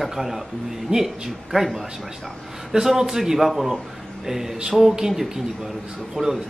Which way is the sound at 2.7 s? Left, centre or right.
Centre.